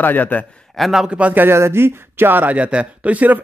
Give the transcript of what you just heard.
आ जाता है। एन आपके पास क्या आ जाता है जी, 4 आ जाता है। तो सिर्फ।